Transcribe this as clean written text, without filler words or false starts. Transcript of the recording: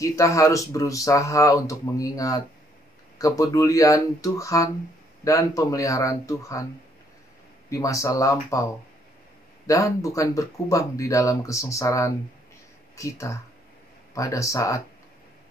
Kita harus berusaha untuk mengingat kepedulian Tuhan dan pemeliharaan Tuhan di masa lampau dan bukan berkubang di dalam kesengsaraan kita pada saat.